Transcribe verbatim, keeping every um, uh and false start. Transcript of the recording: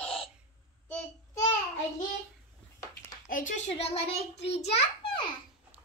Dede. Ali. Eco şuralara ekleyecek mi?